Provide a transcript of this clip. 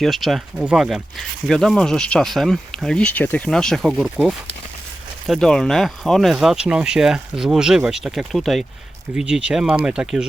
Jeszcze uwagę. Wiadomo, że z czasem liście tych naszych ogórków, te dolne, one zaczną się zużywać. Tak jak tutaj widzicie, mamy takie